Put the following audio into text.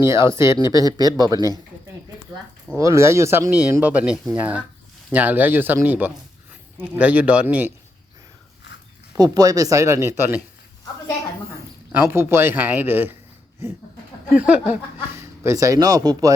นี่เอาเศษนี่ไปให้เป็ดบ่บัดนี้ ไปให้เป็ดตัว โอ้ เหลืออยู่ส่ำนี้เห็นบ่บัดนี้ หญ้าเหลืออยู่ส่ำนี้บ่ เหลืออยู่ดอนนี่ ผู้ป่วยไปไสล่ะนี่ตอนนี้ เอาไปใส่ขันมาหัน เอาผู้ป่วยหายเด้อ ไปไสน้อผู้ป่วย